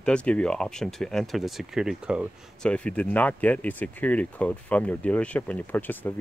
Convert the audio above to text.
It does give you an option to enter the security code. So if you did not get a security code from your dealership when you purchased the